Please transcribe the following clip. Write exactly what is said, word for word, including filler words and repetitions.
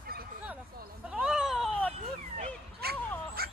Bra! Duktigt! Bra!